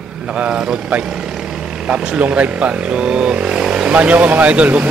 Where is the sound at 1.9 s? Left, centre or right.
Right.